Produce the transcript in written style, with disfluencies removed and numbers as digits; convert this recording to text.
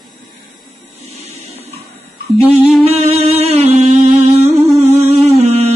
Bima.